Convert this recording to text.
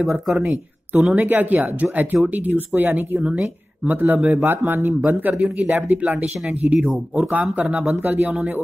Worker ने, तो उन्होंने क्या किया, जो अथॉरिटी थी उसको यानी कि उन्होंने मतलब बात माननी बंद कर दी उनकी। Left the plantation and headed home, और काम करना बंद कर दिया उन्होंने।